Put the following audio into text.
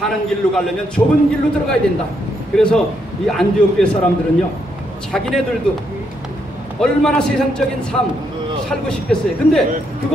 가는 길로 가려면 좁은 길로 들어가야 된다. 그래서 이 안디옥 교회 사람들은요, 자기네들도 얼마나 세상적인 삶 살고 싶겠어요. 근데 그거